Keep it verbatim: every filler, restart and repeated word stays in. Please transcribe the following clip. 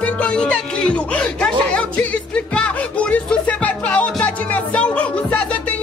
Entrou em declínio, deixa eu te explicar. Por isso cê vai pra outra dimensão. O César tem.